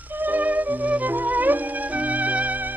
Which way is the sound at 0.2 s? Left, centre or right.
Right.